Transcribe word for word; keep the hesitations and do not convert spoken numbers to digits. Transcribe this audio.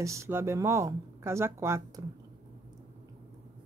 Lá bemol, casa quatro.